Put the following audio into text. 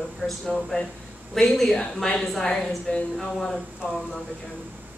Personal, but lately my desire has been I want to fall in love again.